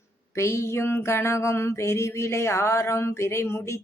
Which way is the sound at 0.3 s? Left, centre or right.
Left.